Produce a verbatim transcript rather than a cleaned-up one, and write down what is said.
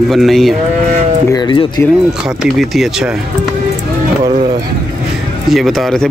नहीं है। भेड़ जो होती है ना, वो खाती पीती अच्छा है। और ये बता रहे थे।